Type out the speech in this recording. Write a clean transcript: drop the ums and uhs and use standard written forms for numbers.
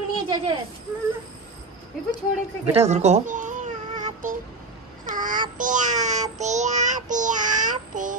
नहीं है जय। छोड़ एक। बेटा उधर को हो।